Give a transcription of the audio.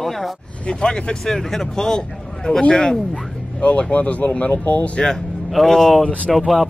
He target fixated to hit a pole and went down. Oh, like one of those little metal poles? Yeah. Oh, the snowplow.